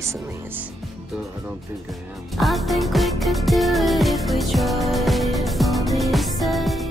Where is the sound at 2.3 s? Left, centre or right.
Centre.